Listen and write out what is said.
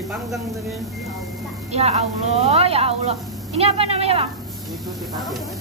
Panggang tadi. Ya Allah, ya Allah. Ini apa namanya, Bang? Itu shiitake.